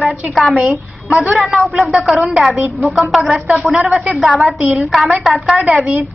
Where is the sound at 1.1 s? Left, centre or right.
Right.